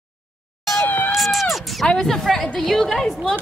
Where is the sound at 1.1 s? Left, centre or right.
Centre.